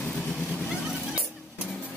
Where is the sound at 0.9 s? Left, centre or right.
Centre.